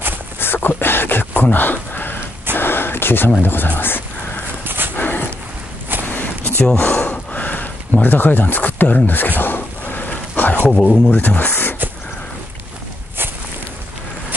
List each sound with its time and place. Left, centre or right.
0.4 s a sound: left
3.4 s speech: left
4.6 s dog: right
4.9 s dog: left
6.0 s a sound: left
10.7 s speech: centre
11.1 s speech: left